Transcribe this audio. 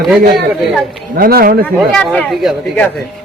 না, না, অনেক ঠিক আছে। ঠিক আছে।